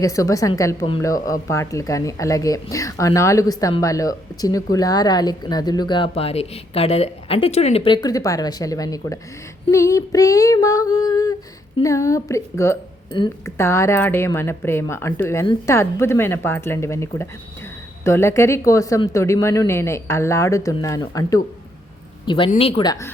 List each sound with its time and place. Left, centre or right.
0.0 s a woman's voice: centre